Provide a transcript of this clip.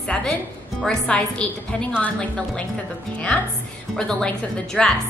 7 or a size 8, depending on like the length of the pants or the length of the dress.